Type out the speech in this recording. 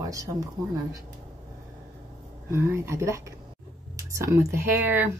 Watch some corners. All right, I'll be back. Something with the hair.